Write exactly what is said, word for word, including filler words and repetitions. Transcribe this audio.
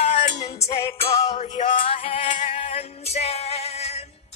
And take all your hands and.